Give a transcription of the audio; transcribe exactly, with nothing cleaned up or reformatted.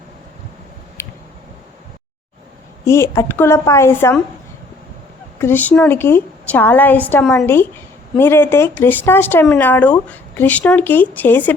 ఈ అటుకుల పాయసం కృష్ణుడికి చాలా ఇష్టం అండి. మీరైతే కృష్ణాష్టమి నాడు కృష్ణుడికి చేసి.